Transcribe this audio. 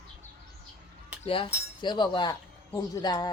เสือบอกว่าพงสุดา